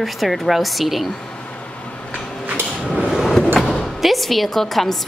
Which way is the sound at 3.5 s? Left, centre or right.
Centre.